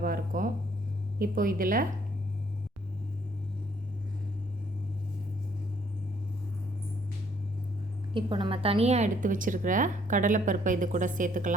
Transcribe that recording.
இருக்கும். இப்போ இதில் இப்போ நம்ம தனியாக எடுத்து வச்சுருக்கிற கடலைப்பருப்பை இது கூட சேர்த்துக்கலாம்.